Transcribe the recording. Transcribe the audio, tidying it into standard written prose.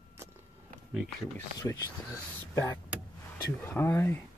Make sure we switch this back to high.